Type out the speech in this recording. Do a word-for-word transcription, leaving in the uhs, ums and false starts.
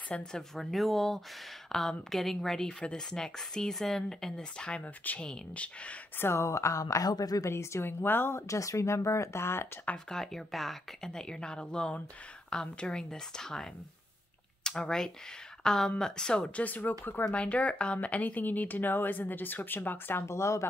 Sense of renewal, um, getting ready for this next season and this time of change. So um, I hope everybody's doing well. Just remember that I've got your back and that you're not alone um, during this time. All right. Um, so just a real quick reminder, um, anything you need to know is in the description box down below about